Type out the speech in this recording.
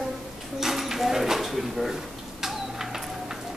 Tweety Bird. Oh, yeah, Tweety Bird.